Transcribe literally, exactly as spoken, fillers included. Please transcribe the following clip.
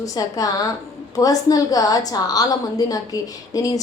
చూసాక పర్సనల్గా చాలామంది నాకు నేను.